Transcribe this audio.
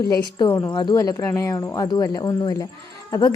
ഇല്ല, ഇഷ്ടമാണോ അതുമല്ല, പ്രണയമാണോ അതുമല്ല, ഒന്നുമല്ല. അപ്പോൾ.